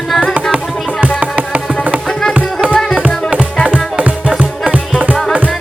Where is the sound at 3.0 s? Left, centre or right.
Right.